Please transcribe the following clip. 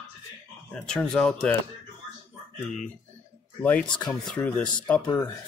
And it turns out that the lights come through this upper